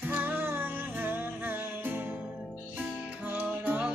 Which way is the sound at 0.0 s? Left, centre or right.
Right.